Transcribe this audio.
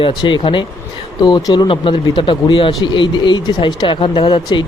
আছে এখানে। তো চলুন আপনাদের ভিতরটা ঘুরিয়ে আসি। এই যে সাইজটা এখন দেখা যাচ্ছে,